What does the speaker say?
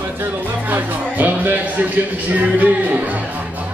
A Mexican cutie.